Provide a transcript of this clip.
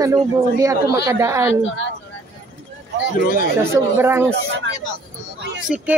Salubong, di ako makadaan. Sa sobrang sikip.